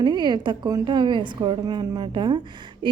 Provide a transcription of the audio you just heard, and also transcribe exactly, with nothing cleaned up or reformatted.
తక్కువ ఉంటే అవి వేసుకోవడమే అనమాట.